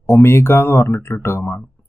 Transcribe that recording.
Omega എന്ന് പറഞ്ഞിട്ടുള്ള ടേമാണ്.